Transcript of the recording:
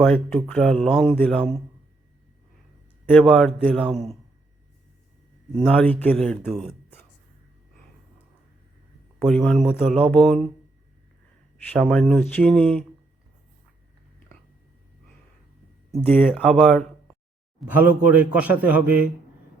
কয়েক টুকরা লং দিলাম। এবার দিলাম নারিকেলের দুধ, পরিমাণ মতো লবণ, সামান্য চিনি দিয়ে আবার ভালো করে কষাতে হবে।